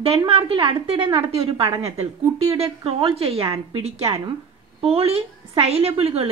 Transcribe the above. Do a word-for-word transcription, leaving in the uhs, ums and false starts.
ഡെൻമാർക്കിൽ അടുത്തിടെ നടത്തിയ ഒരു പഠനത്തിൽ കുട്ടിയുടെ ക്രോൾ ചെയ്യാൻ പിടിക്കാനും പോളി സൈലബിളുകളിൽ.